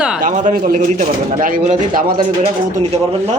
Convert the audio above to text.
দামাদামি করলে কেউ দিতে পারবেন না, আমি আগে বলে দিই, দামাদামি করে কবুতর নিতে পারবেন না।